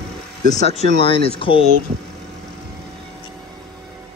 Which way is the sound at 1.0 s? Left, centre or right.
Left.